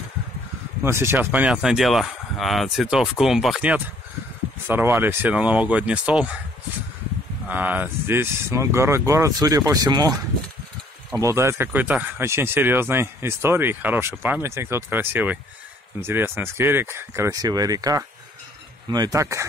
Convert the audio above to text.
Но сейчас, понятное дело, цветов в клумбах нет. Сорвали все на новогодний стол. А здесь, ну, город, судя по всему, обладает какой-то очень серьезной историей. Хороший памятник тут красивый. Интересный скверик, красивая река. Ну и так.